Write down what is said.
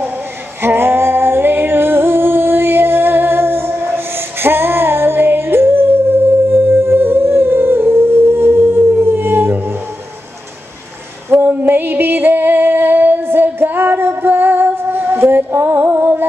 Hallelujah. Hallelujah. Well, maybe there's a God above, but all